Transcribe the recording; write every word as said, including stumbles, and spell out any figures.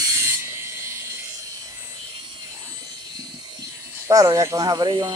Pero ya con ese brillo.